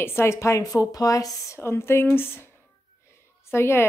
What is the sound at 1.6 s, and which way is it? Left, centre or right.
A woman's voice, left.